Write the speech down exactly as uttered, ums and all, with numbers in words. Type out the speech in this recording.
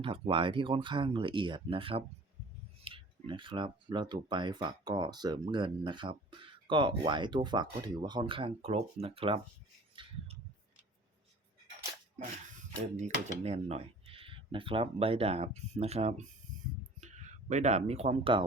ถักหวายที่ค่อนข้างละเอียดนะครับ นะครับแล้วตัวปลายฝักก็เสริมเงินนะครับ ก็หวายตัวฝักก็ถือว่าค่อนข้างครบนะครับ เล่มนี้ก็จะแน่นหน่อย นะครับ ใบดาบนะครับ ใบดาบมีความเก่า